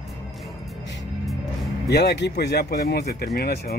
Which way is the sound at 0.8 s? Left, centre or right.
Left.